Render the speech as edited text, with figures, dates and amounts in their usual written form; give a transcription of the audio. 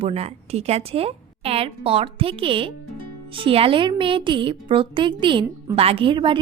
না, ঠিক আছে? এরপর থেকে শিয়ালের মেয়েটি প্রত্যেক দিন বাঘের বাড়ি।